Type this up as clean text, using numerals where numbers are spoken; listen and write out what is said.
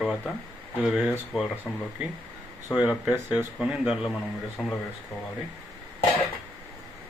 తర్వాత ఇలా వేసేసుకోవాలి రసంలోకి. సో ఇలా పేస్ట్ చేసుకొని దాంట్లో మనం రసంలో వేసుకోవాలి.